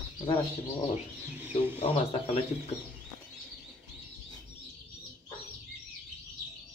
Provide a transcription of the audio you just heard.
Zaraz się położę. Ona jest taka leciutka.